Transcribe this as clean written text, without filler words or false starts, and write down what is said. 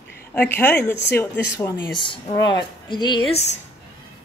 Okay, let's see what this one is. Right, it is.